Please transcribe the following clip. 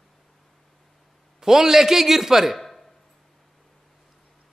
Phone लेके गिर पड़े।